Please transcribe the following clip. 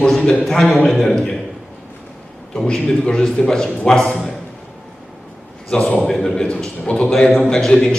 Możliwe tanią energię, to musimy wykorzystywać własne zasoby energetyczne, bo to daje nam także większy